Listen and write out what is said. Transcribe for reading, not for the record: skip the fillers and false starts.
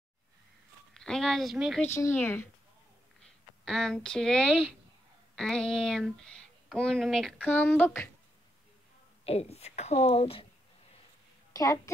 Hi guys, it's me, Christian here. Today I am going to make a comic book. It's called Captain.